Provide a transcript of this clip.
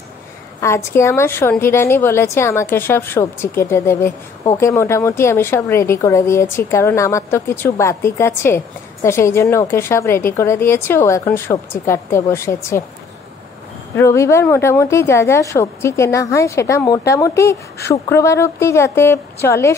আজকে আমার সন্টি রানী বলেছে আমাকে সব সবজি কেটে দেবে। ওকে মোটামুটি আমি সব রেডি করে দিয়েছি, কারণ আমার তো কিছু বাতিক আছে, তা সেই জন্য ওকে সব রেডি করে দিয়েছি। ও এখন সবজি কাটতে বসেছে। রবিবার মোটামুটি যা যা সবজি কেনা হয় সেটা মোটামুটি শুক্রবার অবধি যাতে চলে।